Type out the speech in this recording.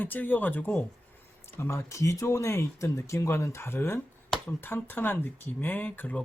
질겨가지고 아마 기존에 있던 느낌과는 다른 좀 탄탄한 느낌의 글러브.